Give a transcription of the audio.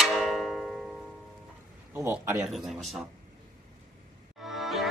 どうもありがとうございました。